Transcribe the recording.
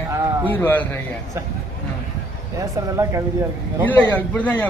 உயிர் வாழ்றேன் ஐயா. பேசுறதெல்லாம் கவிதையா இருக்குங்க. இல்லையா, இப்படிதான்.